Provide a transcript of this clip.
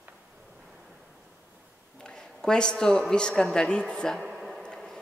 Questo vi scandalizza?